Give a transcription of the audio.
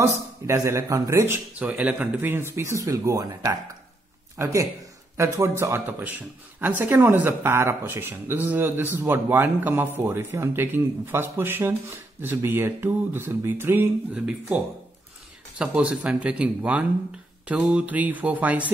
It has electron rich, so electron deficient species will go and attack. Okay, that's what's the orthoposition. And second one is the para position. This is what 1, 4. If I'm taking first position, this will be a 2, this will be 3, this will be 4. Suppose if I'm taking 1, 2, 3, 4, 5, 6.